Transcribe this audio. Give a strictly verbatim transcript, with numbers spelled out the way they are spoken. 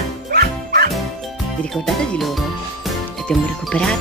Vi ricordate di loro? Li abbiamo recuperati.